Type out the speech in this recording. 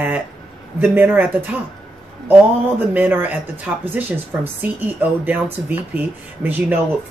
The men are at the top. All the men are at the top positions, from CEO down to VP. As you know,